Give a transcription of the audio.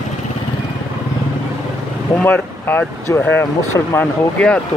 उमर आज जो है मुसलमान हो गया तो।